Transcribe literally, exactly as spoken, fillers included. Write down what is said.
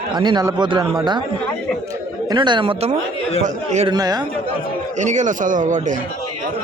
అన్నీ నల్లపోతులు అనమాట. ఎన్ని ఉన్నాయి మొత్తము? ప- ఏడు ఉన్నాయా? ఎన్ని కిలో వస్తుంది ఒకటి?